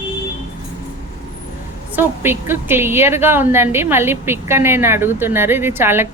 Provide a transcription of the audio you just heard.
So pick క్లియర్గా ఉందండి. మళ్ళీ పిక్ అని నేను అడుగుతున్నారు. ఇది చాలా.